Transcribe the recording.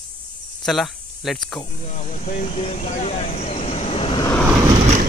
चला, let's go.